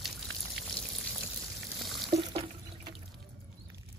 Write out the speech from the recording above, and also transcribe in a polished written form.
(no speech)